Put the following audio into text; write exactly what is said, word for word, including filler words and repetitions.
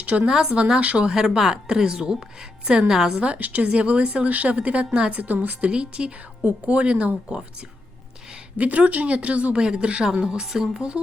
Що назва нашого герба Тризуб – це назва, що з'явилася лише в дев'ятнадцятому столітті у колі науковців. Відродження тризуба як державного символу.